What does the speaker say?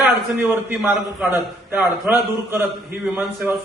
अडचणीवरती मार्ग काढत, त्या अडथळा दूर करत ही विमानसेवा.